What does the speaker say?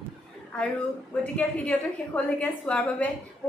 আৰু গতিকে ভিডিঅ'টো শেষলৈকে চোৱাৰ বাবে।